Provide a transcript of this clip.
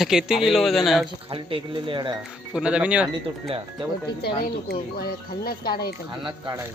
किती किलो वजन आहे? वर्षी खाली टेकलेले येड्या. पूर्ण जमिनीवर? खाली तुटल्या तेव्हा त्याची वरती चढाई नको, फांदी तुटली. खालनच काढायचं. खालनाच काढायचं.